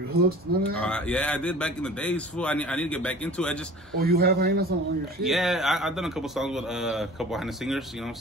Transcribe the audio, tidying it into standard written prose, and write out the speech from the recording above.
Hooks, none of that? Yeah, I did back in the days, fool. I need to get back into it. I just. Oh, you have hyenas on your shit? Yeah, I've done a couple songs with a couple of hyena singers, you know what I'm